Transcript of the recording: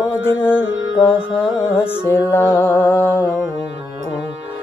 दिल कहाँ से लाऊं।